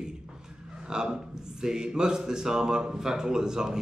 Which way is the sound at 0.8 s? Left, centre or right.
Centre.